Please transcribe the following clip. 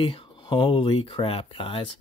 Holy crap, guys.